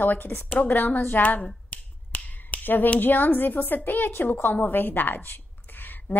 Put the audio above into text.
Então, aqueles programas já vêm de anos e você tem aquilo como verdade, né?